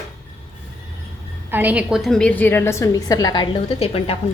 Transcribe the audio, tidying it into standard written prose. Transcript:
आणि हे कोथिंबीर, जिरं, लसूण मिक्सरला काढलं होतं ते पण टाकून.